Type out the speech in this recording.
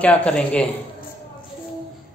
क्या करेंगे?